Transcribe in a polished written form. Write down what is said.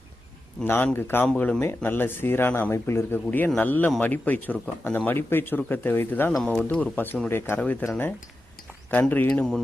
4 காம்புகளுமே நல்ல சீரான அமைப்பில் இருக்கக்கூடிய நல்ல மடிப்பை சுருக்கம். அந்த மடிப்பை சுருக்கத்தை வைத்து தான் நம்ம வந்து ஒரு பசுவினுடைய கறவை திறனை கன்று ஈனு முன்.